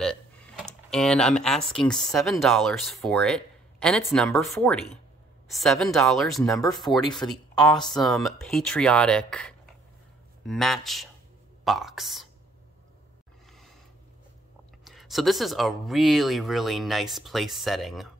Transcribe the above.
And I'm asking $7 for it, and it's number 40. $7, number 40 for the awesome patriotic match box. So this is a really, really nice place setting.